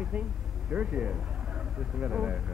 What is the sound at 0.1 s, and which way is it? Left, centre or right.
Speech, right.